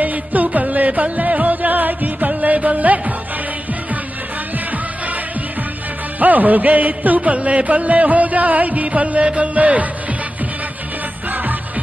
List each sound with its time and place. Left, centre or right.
0.0 s music: right
6.1 s music: right